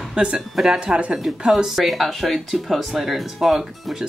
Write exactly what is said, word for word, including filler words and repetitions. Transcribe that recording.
Listen, my dad taught us how to do posts. Great, I'll show you the two posts later in this vlog, which is